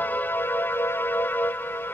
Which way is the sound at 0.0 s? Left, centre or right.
Left.